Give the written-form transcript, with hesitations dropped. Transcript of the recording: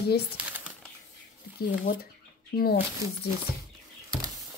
Есть такие вот ножки здесь.